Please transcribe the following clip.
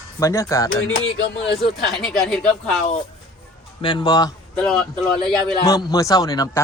บรรยากาศ มื้อนี้ก็มื้อสุดท้ายในการเฮ็ดกับข้าว แม่นบ่ ตลอดระยะเวลา เมื่อเช้านี่น้ำตา